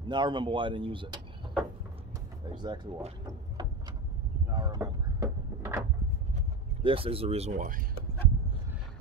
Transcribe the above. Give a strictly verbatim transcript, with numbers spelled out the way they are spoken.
Now I remember why I didn't use it. Exactly why. Now I remember. This is the reason why.